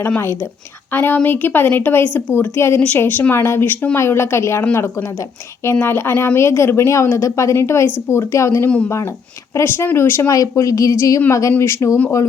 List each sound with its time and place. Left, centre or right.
0.9 s speech: left
5.8 s speech: left
10.3 s speech: left